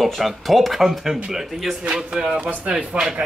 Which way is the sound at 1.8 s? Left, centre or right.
Centre.